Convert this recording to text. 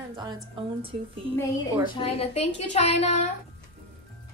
On its own 2 feet. Made in China. Thank you, China.